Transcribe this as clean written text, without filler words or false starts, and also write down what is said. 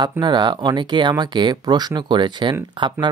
আপনারা অনেকে আমাকে প্রশ্ন করেছেন আপনার